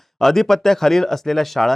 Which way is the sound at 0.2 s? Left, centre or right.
Centre.